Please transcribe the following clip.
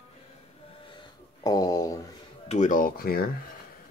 All do-it-all cleaner.